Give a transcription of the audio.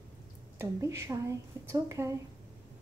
Don't be shy, it's okay.